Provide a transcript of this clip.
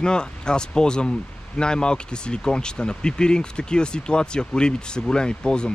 Аз ползвам най-малките силикончета на пипиринг в такива ситуации. Ако рибите са големи, ползвам